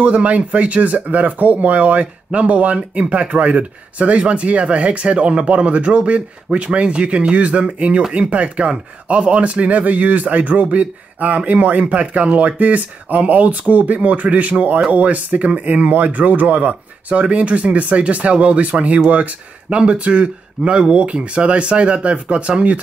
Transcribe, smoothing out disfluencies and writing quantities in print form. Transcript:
Two of the main features that have caught my eye. Number one, impact rated. So these ones here have a hex head on the bottom of the drill bit, which means you can use them in your impact gun. I've honestly never used a drill bit in my impact gun like this. I'm old school, a bit more traditional. I always stick them in my drill driver. So it'll be interesting to see just how well this one here works. Number two, no walking. So they say that they've got some new